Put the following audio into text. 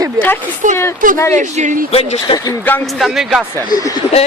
Taki styl należy. Będziesz takim gangsta nygasem.